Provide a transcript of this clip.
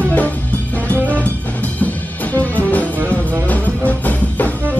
(no speech)